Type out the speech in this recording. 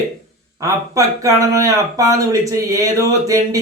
അപ്പക്കണനെ അപ്പാന്ന് വിളിച്ച് ഏതോ തെണ്ടി.